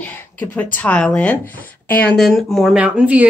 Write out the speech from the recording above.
Could put tile in, and then more mountain view.